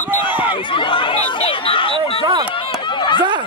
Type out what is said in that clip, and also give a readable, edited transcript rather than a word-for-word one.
Hey, Zach! Zach!